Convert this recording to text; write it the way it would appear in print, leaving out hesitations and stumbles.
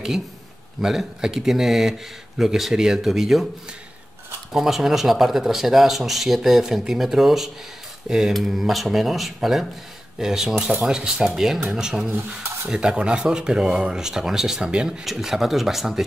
Aquí, ¿vale? Aquí tiene lo que sería el tobillo. Con más o menos la parte trasera son 7 centímetros, más o menos, ¿vale? Son unos tacones que están bien, no son taconazos, pero los tacones están bien. El zapato es bastante